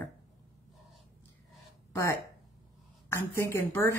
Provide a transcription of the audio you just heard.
But I'm thinking